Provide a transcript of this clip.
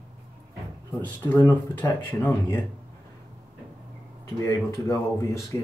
So it's still enough protection on you to be able to go over your skin.